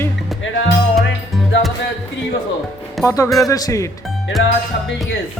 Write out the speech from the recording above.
এটা অনেক যাবে 30 বছর। কত গ্রেডের শিট? এটা 26 গেজ।